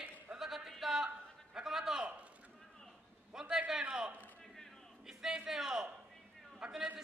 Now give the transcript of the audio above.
戦ってきた仲間と今大会の一戦一戦を白熱。